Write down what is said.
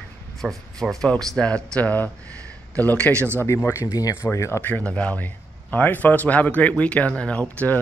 For folks that the location is going to be more convenient for you up here in the valley. All right, folks, well, have a great weekend, and I hope to